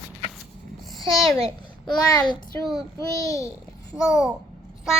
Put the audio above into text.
Seven. 1, 2, 3, 4, 5.